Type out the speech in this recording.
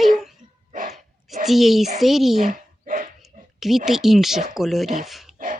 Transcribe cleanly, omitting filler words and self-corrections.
З цієї серії квіти інших кольорів.